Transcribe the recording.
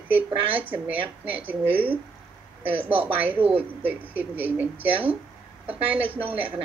គេប្រើសម្រាប់អ្នកជំងឺបកបាយរួច ដូចគេនិយាយមិញអញ្ចឹង ប៉ុន្តែនៅក្នុងលក្ខណៈ